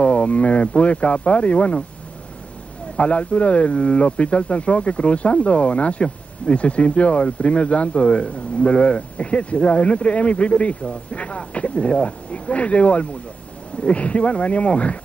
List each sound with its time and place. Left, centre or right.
0.0 s speech: left
3.0 s speech: left